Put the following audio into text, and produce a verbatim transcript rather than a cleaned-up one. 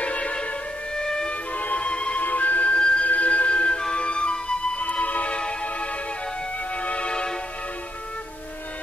(no speech)